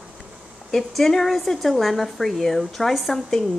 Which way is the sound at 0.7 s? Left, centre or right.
Centre.